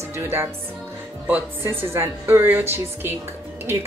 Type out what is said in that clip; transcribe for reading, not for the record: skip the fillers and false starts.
To do that, but since it's an Oreo cheesecake, you